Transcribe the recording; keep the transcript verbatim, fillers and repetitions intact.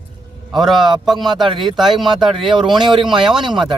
ಅವರ ಅಪ್ಪಗೆ ಮಾತಾಡ್ರಿ, ತಾಯಿಗೆ ಮಾತಾಡ್ರಿ, ಅವ್ರ ಓಣಿಯವ್ರಿಗೆ ಮಾ ಯಾವನಿಗೆ ಮಾತಾಡ್ರಿ.